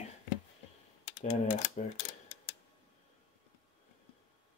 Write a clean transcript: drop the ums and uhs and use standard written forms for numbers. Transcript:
That aspect.